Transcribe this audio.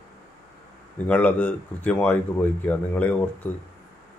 നിങ്ങളത് കൃത്യമായി നിർവഹിക്കുക. നിങ്ങളെ ഓർത്ത്.